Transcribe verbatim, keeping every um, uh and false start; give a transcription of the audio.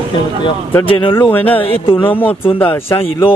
Cho nên nó luôn nó ít tụ nó mua chúng ta sang ít lô.